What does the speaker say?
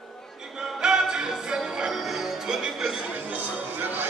Ìgbà láti sẹ́ni wà onígbèsè.